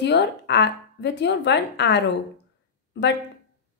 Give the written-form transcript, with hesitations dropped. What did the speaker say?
With your one arrow. But